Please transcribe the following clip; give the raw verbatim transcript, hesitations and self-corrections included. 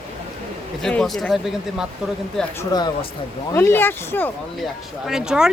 এটার গজটা থাকবে কিন্তু মাত্র কিন্তু একশো টাকা গজ থাকবে। অনলি একশো? অনলি একশো। মানে।